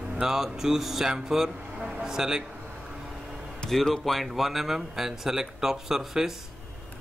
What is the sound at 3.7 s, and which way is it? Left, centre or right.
Speech, centre.